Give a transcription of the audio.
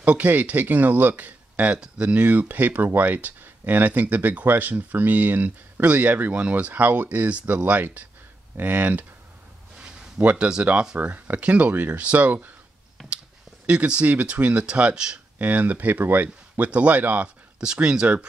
Okay, taking a look at the new Paperwhite, and I think the big question for me and really everyone was, how is the light and what does it offer a Kindle reader? So you can see between the Touch and the Paperwhite, with the light off, the screens are